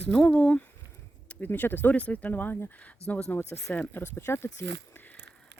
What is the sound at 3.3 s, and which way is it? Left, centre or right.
Speech, left.